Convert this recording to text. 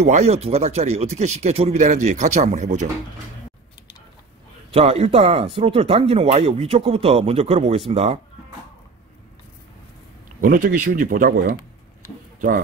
와이어 두 가닥짜리 어떻게 쉽게 조립이 되는지 같이 한번 해보죠. 자, 일단 스로틀 당기는 와이어 위쪽 거부터 먼저 걸어 보겠습니다. 어느 쪽이 쉬운지 보자고요. 자,